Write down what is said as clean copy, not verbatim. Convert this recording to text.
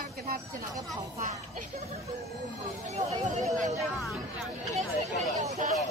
给他剪了个头发。